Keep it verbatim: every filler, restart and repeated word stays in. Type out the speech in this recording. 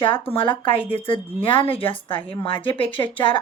तुम्हाला कायद्याचं ज्ञान जास्त आहे, माझ्यापेक्षा चार.